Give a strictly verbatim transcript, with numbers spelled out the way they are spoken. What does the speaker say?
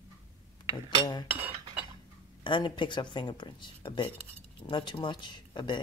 Right there. And it picks up fingerprints a bit. Not too much, a bit.